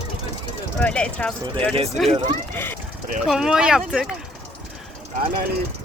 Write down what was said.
Böyle etrafı tutuyoruz. Gezdiriyorum. Konvoy yaptık. Anali.